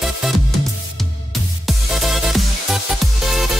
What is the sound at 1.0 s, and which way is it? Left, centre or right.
Music, centre.